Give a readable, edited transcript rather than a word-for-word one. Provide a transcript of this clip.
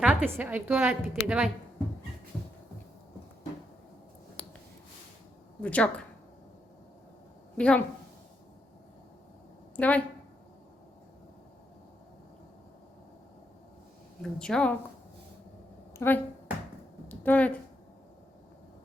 Гратися, а й в туалет піти. Давай. Бучок. Бігом. Давай. Білчок. Давай. В туалет.